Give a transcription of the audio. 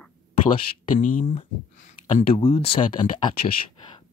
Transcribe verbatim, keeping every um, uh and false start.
Pleshtinim. And Dawood said unto Achish,